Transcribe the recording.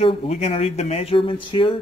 We're gonna read the measurements here.